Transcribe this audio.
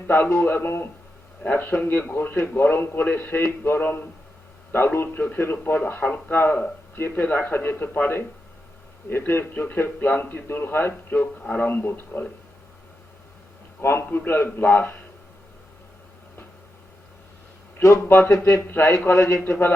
তালু এবং একসঙ্গে ঘষে গরম করে সেই গরম তালু চোখের উপর হালকা চেপে রাখা যেতে পারে। এতে চোখের ক্লান্তি দূর হয়, চোখ আরাম বোধ করে। কম্পিউটার গ্লাস, চোখ বাঁচাতে ট্রাই করা যেতে পারে।